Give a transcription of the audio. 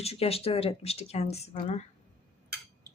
Küçük yaşta öğretmişti kendisi bana.